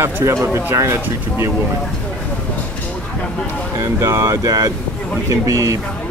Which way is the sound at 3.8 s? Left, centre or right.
Right.